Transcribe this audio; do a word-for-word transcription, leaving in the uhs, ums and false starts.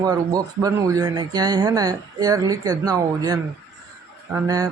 વાળું બોક્સ બનવું જોઈએ ને ક્યાંય છે ને એર લીકેજ ના હોવું જોઈએ એમ. અને.